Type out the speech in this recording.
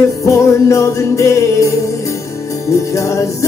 For another day, because.